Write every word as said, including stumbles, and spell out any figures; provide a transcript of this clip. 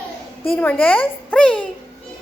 तीन म्हणजे थ्री.